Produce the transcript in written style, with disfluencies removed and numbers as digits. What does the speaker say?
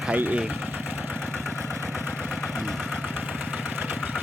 ไถเอง